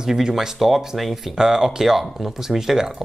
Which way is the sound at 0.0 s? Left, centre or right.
Centre.